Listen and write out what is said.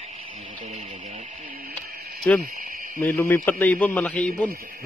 Yan, may lumipat na ibon, malaki ibon.